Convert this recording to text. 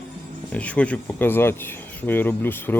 Значить, хочу показати, що я роблю з.